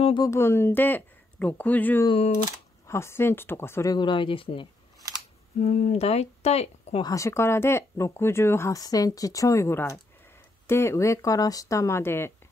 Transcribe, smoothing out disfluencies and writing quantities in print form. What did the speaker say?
の部分で68センチとかそれぐらいですね。だいたいこう端からで68センチちょいぐらい。で、上から下まで。